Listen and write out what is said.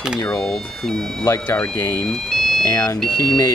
Year-old who liked our game, and he made